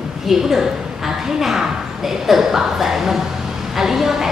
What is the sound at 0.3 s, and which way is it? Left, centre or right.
A woman's voice, centre.